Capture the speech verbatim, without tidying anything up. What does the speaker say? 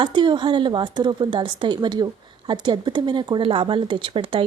ఆస్తి వ్యవహారాలు వాస్తవ రూపం దాలుస్తాయి మరియు అత్యద్భుతమైన కూడా లాభాలను తెచ్చిపెడతాయి.